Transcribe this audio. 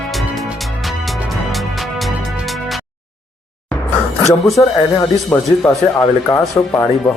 જંબુસર અહેલે હદીસ મસ્જિદ પાસે આવેલ કાંસ પાણી.